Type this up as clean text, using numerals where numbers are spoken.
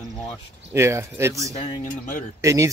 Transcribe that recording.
Been washed. Yeah, it's every bearing in the motor. It needs.